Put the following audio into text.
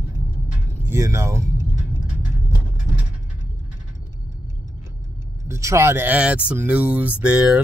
You know, to try to add some news there.